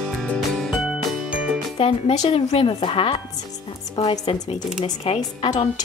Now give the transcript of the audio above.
Then measure the rim of the hat, so that's 5 centimetres in this case, add on